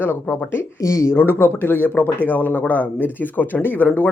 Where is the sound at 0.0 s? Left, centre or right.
Left.